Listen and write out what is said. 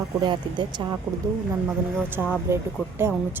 ಕುಡಿಯತ್ತಿದ್ದೆ. ಚಹಾ ಕುಡಿದು ನನ್ನ ಮಗನಿಗೆ ಚಹಾ ಬ್ರೆಡ್ ಕೊಟ್ಟೆ. ಅವನು.